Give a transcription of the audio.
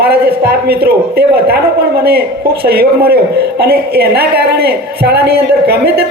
મારા જે સ્ટાફ મિત્રો, એ બધાનો પણ મને ખૂબ સહયોગ મળ્યો અને એના કારણે શાળાની અંદર ગમે તે.